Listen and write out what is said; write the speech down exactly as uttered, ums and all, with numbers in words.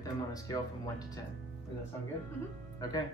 Them on a scale from one to ten. Does that sound good? Mm-hmm. Okay.